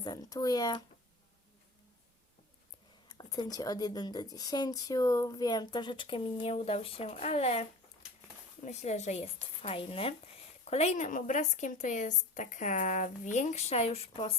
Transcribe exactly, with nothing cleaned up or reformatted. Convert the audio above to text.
Prezentuje. Ocencie od jednego do dziesięciu. Wiem, troszeczkę mi nie udał się, ale myślę, że jest fajny. Kolejnym obrazkiem to jest taka większa już postać.